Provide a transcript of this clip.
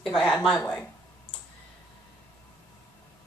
If I had my way.